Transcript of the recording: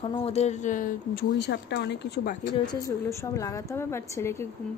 এখনও ওদের ঝুড়ি ঝাপটা অনেক কিছু বাকি রয়েছে, সেগুলো সব লাগাতে হবে। বাট ছেলেকে ঘুম